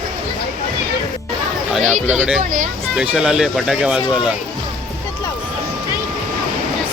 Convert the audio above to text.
आणि आपल्याकडे स्पेशल आले फटाके वाजवायला.